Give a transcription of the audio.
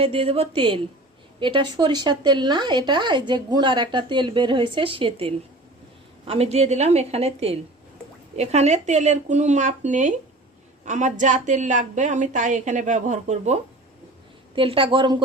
দিয়ে দেবো তেল। এটা সরিষার তেল না, এটা এই যে গুঁড়ার একটা তেল বের হয়েছে সে তেল আমি দিয়ে দিলাম এখানে তেল। এখানে তেলের কোনো মাপ নেই, আমার যা তেল লাগবে আমি তাই এখানে ব্যবহার করব। তেলটা গরম।